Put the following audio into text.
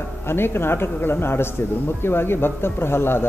ಅನೇಕ ನಾಟಕಗಳನ್ನು ಆಡಿಸ್ತಿದ್ರು. ಮುಖ್ಯವಾಗಿ ಭಕ್ತ ಪ್ರಹ್ಲಾದ.